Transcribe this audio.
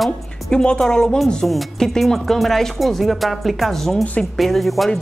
E o Motorola One Zoom, que tem uma câmera exclusiva para aplicar zoom sem perda de qualidade.